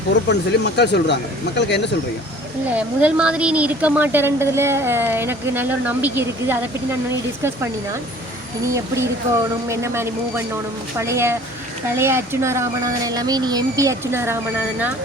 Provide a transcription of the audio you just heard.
பொறுப்புன்னு சொல்லி மக்கள் சொல்கிறாங்க. மக்களுக்கு என்ன சொல்கிறீங்க? இல்லை, முதல் மாதிரி நீ இருக்க மாட்டேன்றதுல எனக்கு நல்ல ஒரு நம்பிக்கை இருக்குது. அதை பற்றி நான் நிறைய டிஸ்கஸ் பண்ணினான். இனி எப்படி இருக்கணும், என்ன மாதிரி மூவ் பண்ணணும், பழைய பழைய அர்ச்சுனா ராமநாதன் எல்லாமே இனி எம்பி அர்ச்சுனா ராமநாதனா.